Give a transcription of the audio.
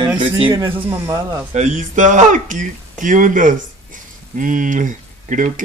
Ahí siguen esas mamadas. Ahí está, ¿qué ondas? Creo que